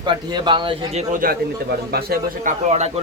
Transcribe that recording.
পাঠিয়ে বাংলাদেশে যে কোনো জায়গাতে নিতে পারেন। বাসায় বসে কাপড় অর্ডার করে।